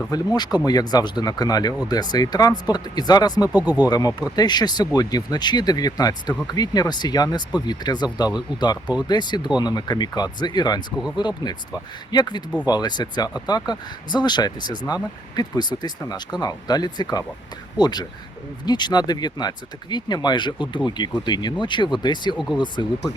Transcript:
Вельмошко, ми, як завжди, на каналі Одеса і Транспорт. І зараз ми поговоримо про те, що сьогодні вночі, 19 квітня, росіяни з повітря завдали удар по Одесі дронами камікадзе іранського виробництва. Як відбувалася ця атака? Залишайтеся з нами, підписуйтесь на наш канал. Далі цікаво. Отже, в ніч на 19 квітня, майже о 2 годині ночі, в Одесі оголосили повітряну.